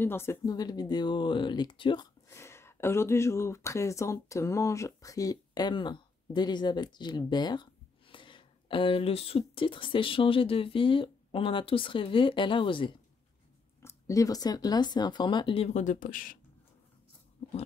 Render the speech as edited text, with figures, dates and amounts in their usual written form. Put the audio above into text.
Dans cette nouvelle vidéo lecture. Aujourd'hui, je vous présente Mange, Prie, Aime d'Elisabeth Gilbert. Le sous-titre, c'est Changer de vie, on en a tous rêvé, elle a osé. Là, c'est un format livre de poche. Voilà.